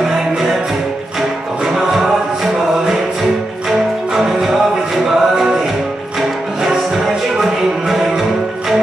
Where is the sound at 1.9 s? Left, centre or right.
Centre.